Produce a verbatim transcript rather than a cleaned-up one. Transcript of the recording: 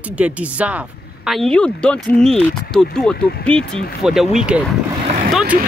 They deserve. And you don't need to do or to pity for the wicked. Don't you?